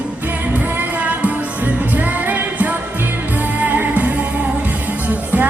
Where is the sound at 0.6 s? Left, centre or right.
Right.